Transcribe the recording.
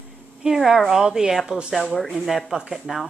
Here are all the apples that were in that bucket now.